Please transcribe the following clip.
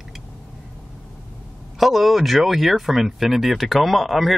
Hello, Joe here from Infiniti of Tacoma. I'm here